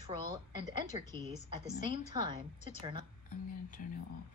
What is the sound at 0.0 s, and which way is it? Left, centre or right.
A woman's voice, centre.